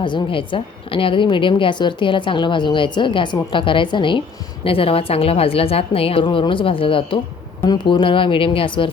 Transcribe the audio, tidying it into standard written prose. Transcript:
भाजून घ्यायचा आणि अगदी मीडियम गॅसवरती याला चांगलं भाजून घ्यायचं. गॅस मोठा करायचा नाही, नाही तर रवा चांगला भाजला जात नाही, वरून वरूनच भाजला जातो. म्हणून पूर्ण रवा मीडियम गॅसवर.